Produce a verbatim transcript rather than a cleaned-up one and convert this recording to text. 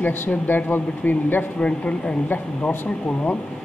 Flexure that was between left ventral and left dorsal colon.